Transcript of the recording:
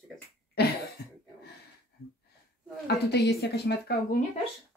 Czekać. Teraz wstąpiłam. No, A tutaj jest jakaś metka ogólnie też?